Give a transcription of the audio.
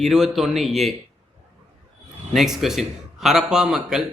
21A. Next question, Harappa மக்கள்